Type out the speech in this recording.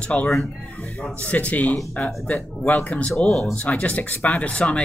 Tolerant city that welcomes all. So I just expanded some.